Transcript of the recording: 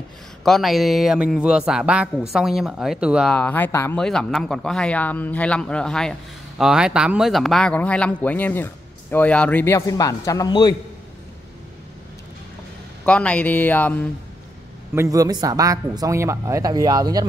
Con này thì mình vừa xả 3 củ xong anh em ạ. Ấy, từ 28 mới giảm 5 còn có 2 25 2 28 mới giảm 3 còn có 25 của anh em nhỉ. Rồi Rebel phiên bản 150. Con này thì mình vừa mới xả 3 củ xong anh em ạ. Đấy, tại vì thứ nhất.